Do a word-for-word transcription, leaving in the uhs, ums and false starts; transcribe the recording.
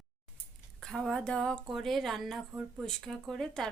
খাওয়া দাওয়া করে রান্নাঘর পরিষ্কার করে তার।